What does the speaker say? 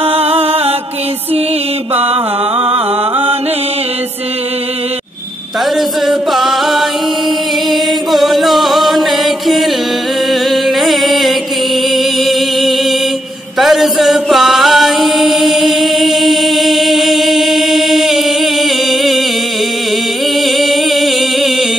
किसी बहाने से। तर्ज पाई गुलों ने खिलने की, तर्ज पाई।